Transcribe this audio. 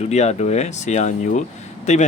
ဒုတိယတွဲဆရာညိုသိပ္ပံ။